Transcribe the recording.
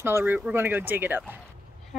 Root. We're going to go dig it up.